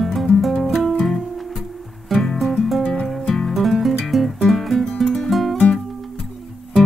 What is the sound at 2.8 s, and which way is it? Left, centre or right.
Music, left.